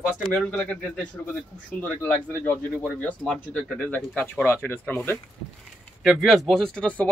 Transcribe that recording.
ফার্স্টে মেরুন কালারের ড্রেস দিয়ে শুরু করি। খুব সুন্দর একটা লাক্সারি জর্জের উপরে ভিউয়ার্স মার্জিত একটা ড্রেস, দেখেন কাজ করা আছে ড্রেসটার মধ্যে। এটা ভিউয়ার্স বসেসটা।